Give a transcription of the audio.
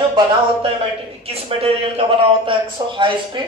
बना होता है किस मटेरियल का बना होता है? Hacksaw high speed.